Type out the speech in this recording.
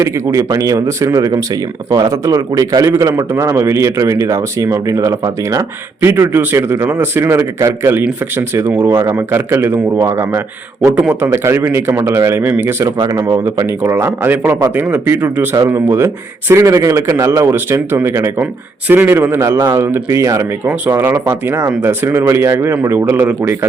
சுத்திகரிக்கக்கூடிய பணியை வந்து சிறுநீரகம் செய்யும். அப்போ ரத்தத்தில் இருக்கக்கூடிய கழிவுகளை மட்டும்தான் நம்ம வெளியேற்ற வேண்டியது அவசியம் அப்படின்றதால பார்த்தீங்கன்னா பீட்ரூட் ஜூஸ் எடுத்துக்கிட்டோம்னா அந்த சிறுநீரக கற்கள் இன்ஃபெக்ஷன்ஸ் எதுவும் உருவாகாமல், கற்கள் எதுவும் உருவாகாமல் ஒட்டுமொத்த அந்த கழிவு நீக்க மண்டல வேலையுமே மிக சிறப்பாக நம்ம வந்து பண்ணிக்கொள்ளலாம். அதே போல் பார்த்தீங்கன்னா இந்த பீட்ரூட் ஜூஸ் அருந்தும் போது சிறுநீரகங்களுக்கு நல்ல ஒரு ஸ்ட்ரென்த் வந்து கிடைக்கும். சிறுநீர் வந்து நல்லா அது வந்து பிரிய ஆரம்பிக்கும். ஸோ அதனால் பார்த்தீங்கன்னா அந்த சிறுநீர் வழியாகவே நம்மளுடைய உடலில் இருக்கக்கூடிய